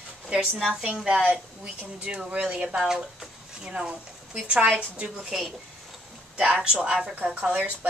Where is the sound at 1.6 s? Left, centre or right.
Right.